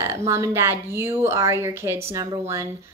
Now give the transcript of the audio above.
Mom and Dad, you are your kids' number one